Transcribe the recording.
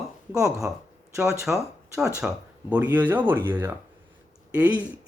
গ ঘ, চ ছ চ ছ, বর্গীয় জ বর্গীয় জ। এই।